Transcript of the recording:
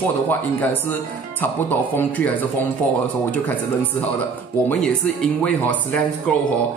错的话，应该是差不多 Form 3 还是 Form 4 的时候，我就开始认识他的。我们也是因为Slang Scroll。